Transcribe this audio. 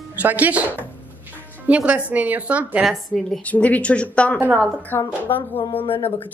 Şakir. Niye bu kadar sinirleniyorsun? Ceren sinirli. Şimdi bir çocuktan kan aldık. Kandan hormonlarına bakacağız.